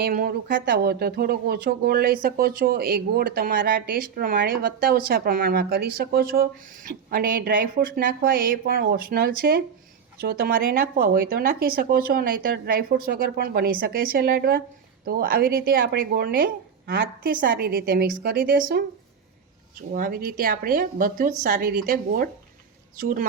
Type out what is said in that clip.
મોરું ખાતા હો તો થોડોક ઓછો ગોળ લઈ શકો છો. એ ગોળ તમારા ટેસ્ટ પ્રમાણે વધતા ઓછા પ્રમાણમાં કરી શકો છો. અને ડ્રાયફ્રૂટ્સ નાખવા એ પણ ઓપ્શનલ છે. જો તમારે નાખવા હોય તો નાખી શકો છો, નહીંતર ડ્રાયફ્રૂટ્સ વગર પણ બની શકે છે લાડવા. તો આવી રીતે આપણે ગોળને હાથથી સારી રીતે મિક્સ કરી દઈશું. જો આવી રીતે આપણે બધું જ સારી રીતે ગોળ ચૂરમાં.